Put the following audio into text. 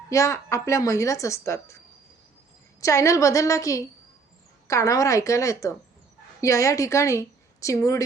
या आपल्या महिलाच असतात. चॅनल बदलला की कानावर ऐकायला येतं, या या ठिकाणी चिमुरडी.